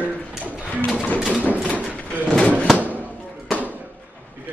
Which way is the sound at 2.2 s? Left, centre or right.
Left.